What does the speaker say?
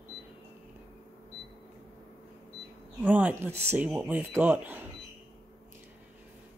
Right, let's see what we've got.